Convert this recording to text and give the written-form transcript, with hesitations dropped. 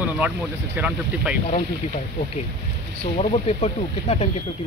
No, not more than 60, around 55. Around 55. Okay. So what about paper 2? कितना time capacity?